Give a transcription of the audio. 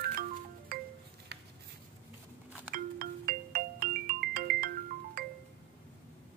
(no speech)